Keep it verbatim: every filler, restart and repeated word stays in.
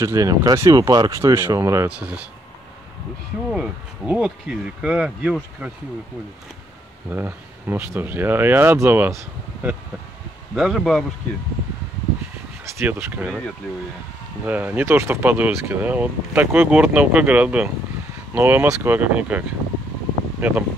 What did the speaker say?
Впечатлением. Красивый парк, что еще вам нравится здесь? Ну все, лодки, река, девушки красивые ходят. Да, ну что ж, я, я рад за вас. Даже бабушки. С дедушками, да? Приветливые. Да, не то, что в Подольске, да. Вот такой город Наукоград, блин. Новая Москва, как-никак. У меня там